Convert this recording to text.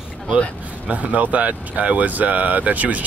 Well, Mel thought I was that she was.